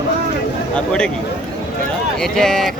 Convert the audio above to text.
আর ওইটা কি? এটা।